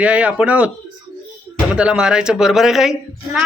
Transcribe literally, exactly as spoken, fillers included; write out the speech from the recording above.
आहे, आपण आहोत, तर मग त्याला मारायचं बरोबर आहे काही?